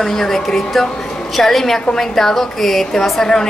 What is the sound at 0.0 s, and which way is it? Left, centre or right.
A woman's voice, centre.